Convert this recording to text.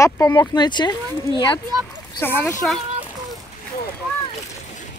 Помог найти? Нет. Сама нашла.